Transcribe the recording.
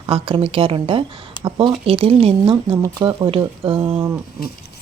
ആക്രമിക്കാറുണ്ട്. അപ്പോൾ ഇതിൽ നിന്നും നമുക്ക് ഒരു